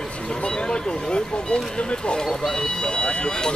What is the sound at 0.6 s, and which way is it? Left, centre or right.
Speech, left.